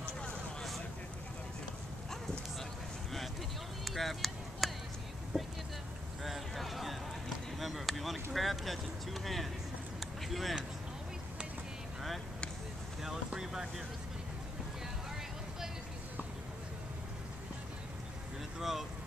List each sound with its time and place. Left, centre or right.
0.2 s a sound: centre
3.8 s chop: centre
5.3 s speech: centre
6.2 s a sound: centre
10.2 s speech: centre
13.0 s boat: centre
18.6 s vehicle: centre